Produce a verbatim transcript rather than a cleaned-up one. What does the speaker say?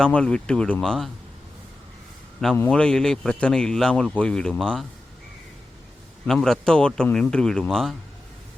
விட்டு விடுமா? நம் மூளையிலே பிரச்சனை இல்லாமல் போய்விடுமா? நம் இரத்த ஓட்டம் நின்று விடுமா?